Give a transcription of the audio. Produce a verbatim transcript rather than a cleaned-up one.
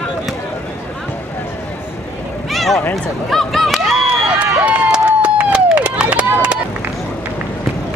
Oh, hands up. Go, go!